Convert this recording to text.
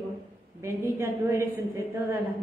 Bendita tú eres entre todas las